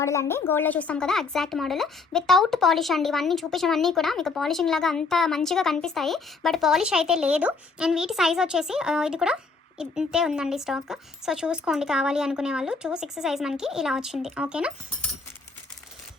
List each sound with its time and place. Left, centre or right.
0.0 s speech: centre